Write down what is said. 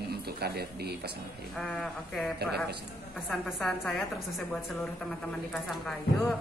Untuk kader di Pasangkayu. Oke, pesan-pesan saya terkhususnya buat seluruh teman-teman di Pasangkayu.